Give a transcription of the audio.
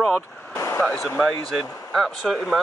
Rod. That is amazing. Absolutely massive.